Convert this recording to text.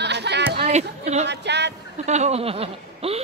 Mga chat. Ay. Mga chat. Oo.